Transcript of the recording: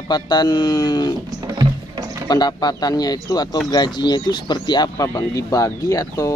Pendapatannya itu atau gajinya itu seperti apa, Bang? Dibagi atau?